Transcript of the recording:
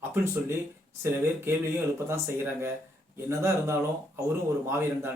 அப்படின்னு சொல்லி சில பேர் கேள்வியும் எழுப்பத்தான் செய்கிறாங்க. என்னதான் இருந்தாலும் அவரும் ஒரு மாவீரன் தான்.